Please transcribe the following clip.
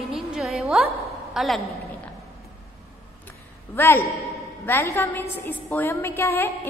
Meaning जो है वो अलग निकलेगा। वेल, वेल का मीन्स इस पोएम में क्या है?